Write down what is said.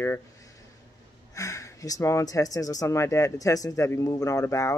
Your small intestines or something like that. The intestines that be moving all the bowel.